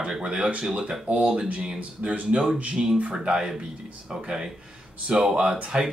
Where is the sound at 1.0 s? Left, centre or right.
Right; by 5.9 s centre.